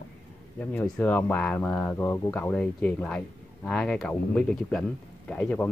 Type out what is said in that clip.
Giống như hồi xưa ông bà mà của cậu đi truyền lại, cái cậu cũng biết được chút đỉnh kể cho con.